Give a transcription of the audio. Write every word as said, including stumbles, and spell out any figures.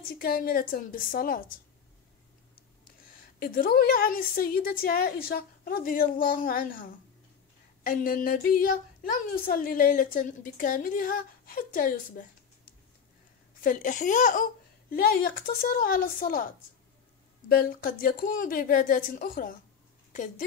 كاملة بالصلاة، إذ روي عن السيدة عائشة رضي الله عنها أن النبي لم يصلي ليلة بكاملها حتى يصبح. فالإحياء لا يقتصر على الصلاة، بل قد يكون بعبادات أخرى كالذكر.